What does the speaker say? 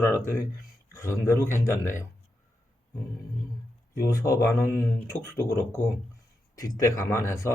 알았더니 그런대로 괜찮네요. 요 서반은 촉수도 그렇고 뒷대 감안해서.